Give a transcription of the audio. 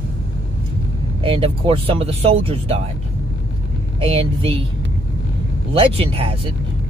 And of course, some of the soldiers died. And the legend has it